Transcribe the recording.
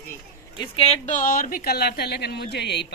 जी। इसके एक दो और भी कलर थे, लेकिन मुझे यही।